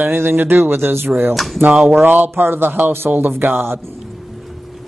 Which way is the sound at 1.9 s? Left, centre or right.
Right.